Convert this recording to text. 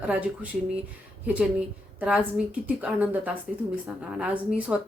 राजीखुशीनी ह्याच्यानी, तर आज मी किती आनंदात असते तुम्ही सांगा. आणि आज मी स्वतः.